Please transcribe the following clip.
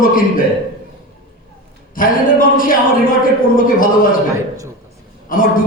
কিনবে, থাইল্যান্ডের মানুষই আমার রিমার্কের পণ্যকে ভালোবাসবে, আমার।